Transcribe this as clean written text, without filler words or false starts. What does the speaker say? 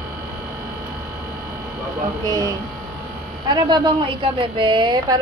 Okay. Para babango ikaw, bebe. Para.